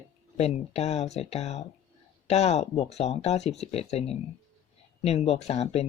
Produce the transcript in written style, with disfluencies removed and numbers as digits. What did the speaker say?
เป็น 9 ใส่ 9 9 บวก 2 9 10 11 ใส่ 1 1 บวก 3 เป็น